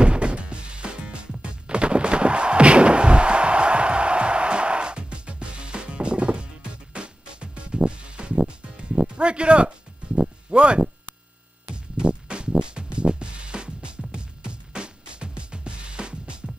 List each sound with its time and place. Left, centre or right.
0.0 s music: right